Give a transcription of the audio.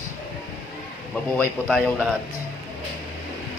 Mabuhay po tayong lahat.